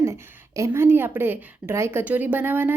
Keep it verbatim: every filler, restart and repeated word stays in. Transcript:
ને એમાંની આપણે ડ્રાય કચોરી બનાવવાના.